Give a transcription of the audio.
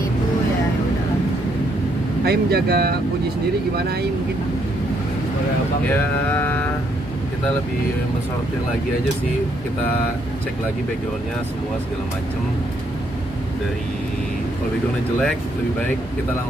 Itu ya udahlah. Ai menjaga Puji sendiri gimana Ai mungkin? Ya, kita lebih mensortir lagi aja sih, kita cek lagi backgroundnya semua segala macem. Dari kalau backgroundnya jelek, lebih baik kita langsung.